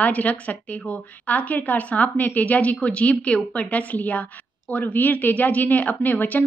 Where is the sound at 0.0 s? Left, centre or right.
Left.